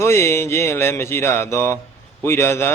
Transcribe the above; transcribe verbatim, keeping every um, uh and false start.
စိုးရိမ်ခြင်းလည်းမရှိတတ်သောဝိရဇံ။